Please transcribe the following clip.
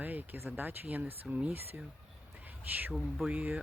Які задачі я несу, місію, щоб